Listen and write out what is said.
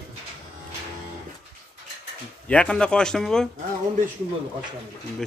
Yaqinda qochdimi bu? Ha, 15 kun bo'ldi qochganiga. 15.